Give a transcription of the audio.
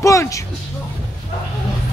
Punch!